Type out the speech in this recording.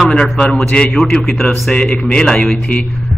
Minute पर मुझे YouTube की तरफ से एक मेल आई हुई थी।